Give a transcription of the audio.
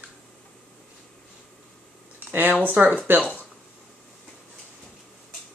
And we'll start with Bill.